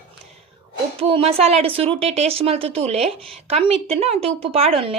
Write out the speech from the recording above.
ಉಪ್ಪು ಮಸಾಲಾಡು ಸುರುಟೆ ಟೇಸ್ಟ್ ಮಲ್ತು ತೂಲೆ, ಕಮ್ಮಿ ಇತ್ತನ್ನ ಅಂತ ಉಪ್ಪು ಪಾಡೊನ್ಲೆ.